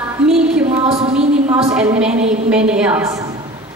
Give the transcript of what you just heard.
Mickey Mouse, Minnie Mouse, and many, many else.